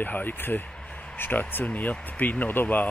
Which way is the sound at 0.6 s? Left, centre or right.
Left.